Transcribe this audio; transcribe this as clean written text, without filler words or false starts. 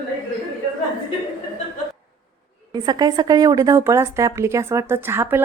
आणि सकाळी सकाळी एवढी धावपळ असते आपली की असं वाटतं चहा प्यायला.